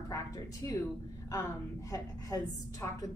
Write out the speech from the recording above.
Chiropractor too has talked with